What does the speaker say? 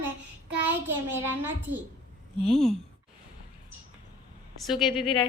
ને કાંઈ કેમેરા નથી. હે, શું કહેતી હતી?